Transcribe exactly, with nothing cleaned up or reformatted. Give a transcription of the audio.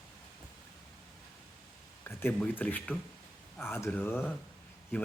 ಕತೆ ಮುಗಿತಲ್ಲ ಇಷ್ಟು. ಆದರೂ. ಇವ.